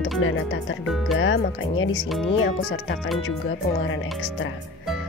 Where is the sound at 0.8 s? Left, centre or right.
Centre.